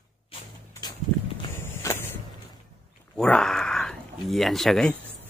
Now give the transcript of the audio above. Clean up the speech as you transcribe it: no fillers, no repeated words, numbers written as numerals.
Ura! Yan siya guys.